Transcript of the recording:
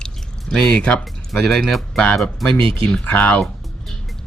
นี่ครับ เราจะได้เนื้อปลาแบบไม่มีกลิ่นคาว